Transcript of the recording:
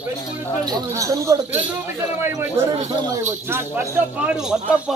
பெண் கொடுத்தது பெரும் விசனமாய் போச்சு. நான் பட்ட பாடும்.